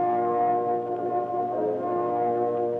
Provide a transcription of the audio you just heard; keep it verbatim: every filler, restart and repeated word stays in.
(no speech)